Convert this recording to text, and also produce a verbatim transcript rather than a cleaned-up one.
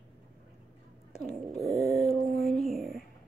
Then a little line here.